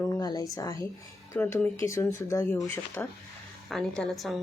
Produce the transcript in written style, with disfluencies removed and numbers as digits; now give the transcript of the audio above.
घालायचं आहे किंवा तुम्ही किसूनसुद्धा घेऊ शकता आणि त्याला चांगलं.